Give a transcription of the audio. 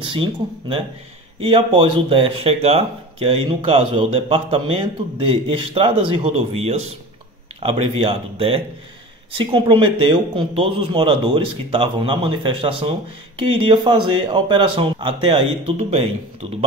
5, né? E após o DER chegar, que aí no caso é o Departamento de Estradas e Rodovias, abreviado DER, se comprometeu com todos os moradores que estavam na manifestação que iria fazer a operação. Até aí tudo bem, tudo.